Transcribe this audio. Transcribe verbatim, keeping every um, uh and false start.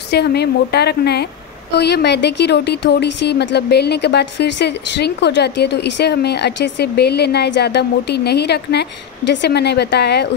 उससे हमें मोटा रखना है। तो ये मैदे की रोटी थोड़ी सी मतलब बेलने के बाद फिर से श्रिंक हो जाती है, तो इसे हमें अच्छे से बेल लेना है, ज़्यादा मोटी नहीं रखना है जैसे मैंने बताया है।